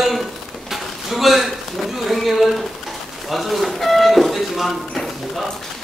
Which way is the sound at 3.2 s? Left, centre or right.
Centre.